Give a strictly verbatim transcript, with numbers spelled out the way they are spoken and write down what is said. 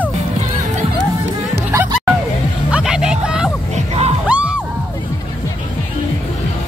Okay, Biko! Biko!